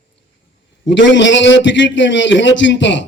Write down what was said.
उदयन महाराजांना तिकीट नाही मिळालं, ह्याला चिंता.